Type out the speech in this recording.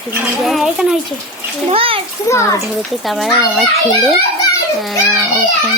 হ্যাঁ, এখানে হয়েছে। আর ধরেছে ক্যামেরা আমার ছেলে, ও ফোন।